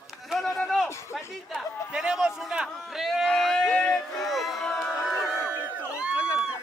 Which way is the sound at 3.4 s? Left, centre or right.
Centre.